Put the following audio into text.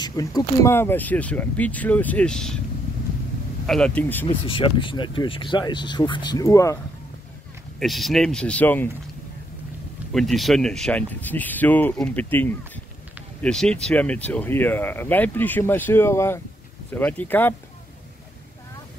Und gucken mal, was hier so am Beach los ist. Allerdings habe ich natürlich gesagt, es ist 15 Uhr, es ist Nebensaison und die Sonne scheint jetzt nicht so unbedingt. Ihr seht, wir haben jetzt auch hier weibliche Masseure. Sawadee Krap.